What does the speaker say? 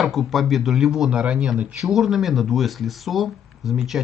Яркую победу Левона Ароняна черными над Уэсли Со. Замечательно.